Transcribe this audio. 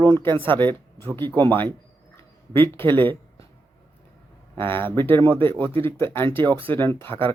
ক্যান্সারের ঝুঁকি কমায়। বিট খেলে বিটের মধ্যে অতিরিক্ত অ্যান্টিঅক্সিডেন্ট থাকার।